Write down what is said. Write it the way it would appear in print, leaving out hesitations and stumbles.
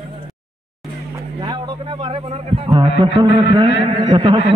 ᱦᱮᱸ, ᱪᱚᱯᱚᱞ ᱨᱮᱥ ᱨᱮ ᱮᱛᱚᱦᱚᱵ।